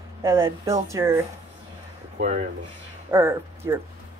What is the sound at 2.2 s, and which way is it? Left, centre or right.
Speech, right.